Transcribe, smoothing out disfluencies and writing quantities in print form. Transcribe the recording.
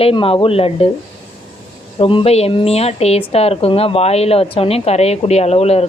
மாவு லட்டு ரொம்ப எம்மியாக டேஸ்ட்டாக இருக்குங்க. வாயில் வச்சோடனே கரையக்கூடிய அளவில்.